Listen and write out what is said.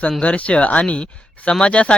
संघर्ष आणि समाजासाठी.